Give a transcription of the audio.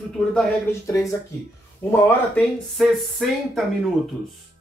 Estrutura da regra de 3 aqui. Uma hora tem 60 minutos.